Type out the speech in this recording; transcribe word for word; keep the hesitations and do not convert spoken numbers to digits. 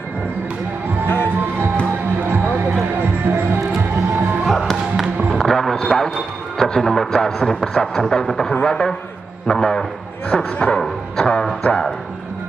राम्रो spike Jersey number चार श्री प्रसाद छन्तालको तर्फबाट, number six four छ चार।